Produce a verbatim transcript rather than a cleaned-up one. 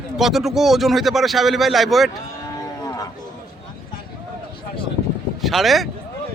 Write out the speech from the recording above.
কতটুকু ওজন হইতে পারে সাহেব আলী ভাই লাইভ ওয়েট? সাড়ে।